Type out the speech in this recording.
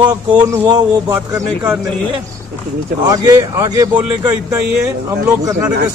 कौन हुआ वो बात करने का नहीं है, आगे आगे बोलने का इतना ही है। हम लोग कर्नाटक।